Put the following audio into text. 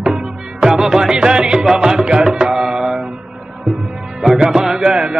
கம பனி தனி பம க ச பக மக.